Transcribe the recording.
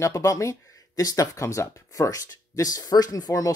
Up about me, this stuff comes up first. This first and foremost.